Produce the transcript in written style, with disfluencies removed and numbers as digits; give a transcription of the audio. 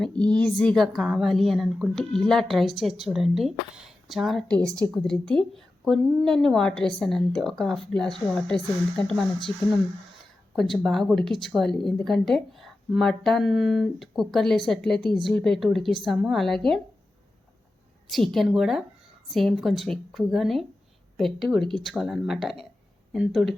ఈజీగా కావాలి అని అనుకుంటే ఇలా ట్రై చేసి చూడండి, చాలా టేస్టీ కుదిరిద్ది. కొన్ని వాటర్ వేసాను అంతే, ఒక half glass water వేసాను. ఎందుకంటే మనం చికెన్ కొంచెం బాగా ఉడికించుకోవాలి. ఎందుకంటే మటన్ కుక్కర్లో వేసి ఎట్లయితే విజిల్ పెట్టి ఉడికిస్తామో అలాగే చికెన్ కూడా సేమ్ కొంచెం ఎక్కువగానే పెట్టి ఉడికించుకోవాలన్నమాట. ఎంత.